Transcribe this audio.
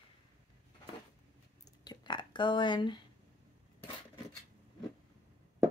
Get that going.